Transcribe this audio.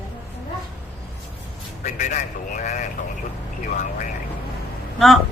เป็นไปได้สูงนะฮะสองชุดที่วางไว้ เนาะ